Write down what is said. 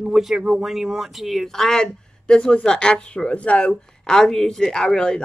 Whichever one you want to use. This was the extra, so I've used it. I really